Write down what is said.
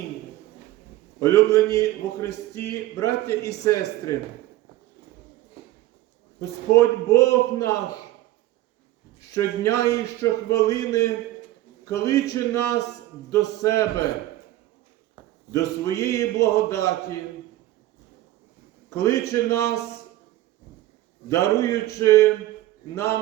Улюблені во Христі, браття і сестри, Господь Бог наш щодня і щохвилини кличе нас до себе, до своєї благодаті, кличе нас, даруючи нам.